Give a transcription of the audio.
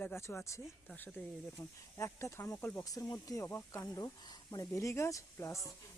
গাছও আছে। তার সাথে দেখুন একটা থার্মোকল বক্সের মধ্যে অবাক কাণ্ড, মানে বেলি গাছ প্লাস।